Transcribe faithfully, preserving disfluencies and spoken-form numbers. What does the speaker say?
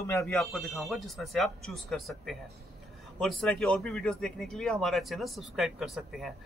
मैं अभी आपको दिखाऊंगा जिसमें से आप चूज कर सकते हैं। और इस तरह की और भी वीडियोस देखने के लिए हमारा चैनल सब्सक्राइब कर सकते हैं।